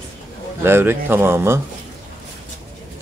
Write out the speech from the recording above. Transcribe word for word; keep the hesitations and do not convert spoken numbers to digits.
Levrek tamamı.